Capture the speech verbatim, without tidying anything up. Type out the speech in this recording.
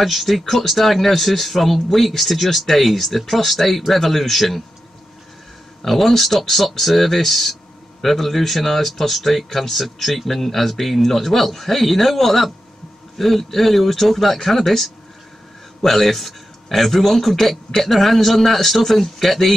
Tragedy cuts diagnosis from weeks to just days. The prostate revolution. A one-stop shop service revolutionised prostate cancer treatment has been launched. Well, hey, you know what? That earlier we was talking about cannabis. Well, if everyone could get, get their hands on that stuff and get the